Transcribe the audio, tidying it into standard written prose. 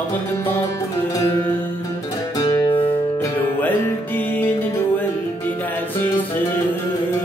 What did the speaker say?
Ḍelmeɣ-ken. Lwaldin, lwaldin ɛzizen,